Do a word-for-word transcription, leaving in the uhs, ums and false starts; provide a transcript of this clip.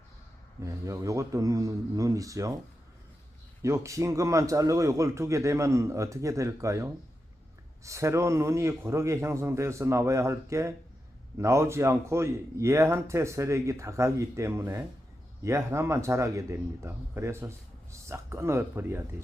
예, 요, 요것도 눈, 눈이죠. 요 긴 것만 자르고 요걸 두게 되면 어떻게 될까요? 새로운 눈이 고르게 형성되어서 나와야 할 게 나오지 않고 얘한테 세력이 다 가기 때문에 얘 하나만 자라게 됩니다. 그래서 싹 끊어 버려야 되죠.